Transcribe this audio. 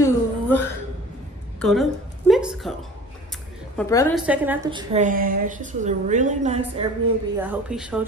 To go to Mexico. My brother is taking out the trash. This was a really nice Airbnb. I hope he showed